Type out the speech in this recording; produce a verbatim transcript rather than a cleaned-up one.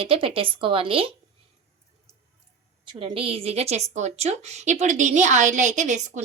అయితే పెట్టేసుకోవాలి. చూడండి, ఈజీగా చేసుకోవచ్చు. ఇప్పుడు దీన్ని ఆయిల్ అయితే వేసుకుందాం.